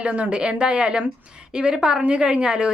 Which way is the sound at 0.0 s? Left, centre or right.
Right.